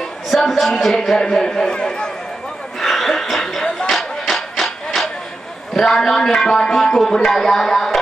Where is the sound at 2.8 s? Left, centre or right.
Centre.